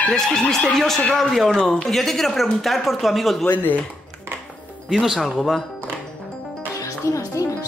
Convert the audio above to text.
¿Crees que es misterioso, Claudia, o no? Yo te quiero preguntar por tu amigo el duende. Dinos algo, va. Dinos, dinos, dinos.